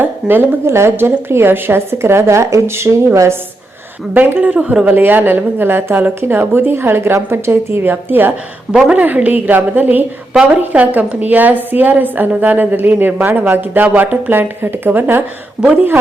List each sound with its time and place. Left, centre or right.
0.0 s a woman's voice: right
0.6 s a woman's voice: right
4.1 s a woman's voice: right
4.4 s speech: right
4.9 s a woman's voice: right
6.2 s a woman's voice: right
9.0 s a woman's voice: right
15.6 s a woman's voice: centre